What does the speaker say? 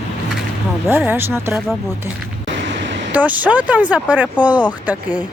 Обережно треба бути. То що там за переполох такий?